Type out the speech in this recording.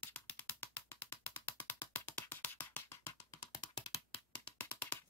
(no speech)